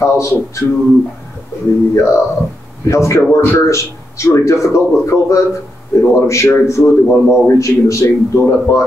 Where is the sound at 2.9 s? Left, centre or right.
Left.